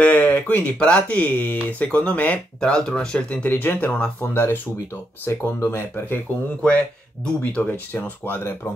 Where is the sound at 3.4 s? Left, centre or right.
Left.